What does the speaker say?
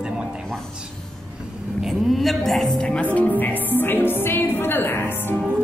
Them what they want. And the best, I must confess, I have saved for the last.